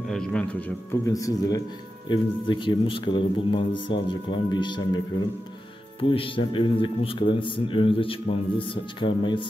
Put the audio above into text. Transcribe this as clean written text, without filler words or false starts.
Ercüment Hoca. Bugün sizlere evinizdeki muskaları bulmanızı sağlayacak olan bir işlem yapıyorum. Bu işlem evinizdeki muskaların sizin önünüze çıkarmayı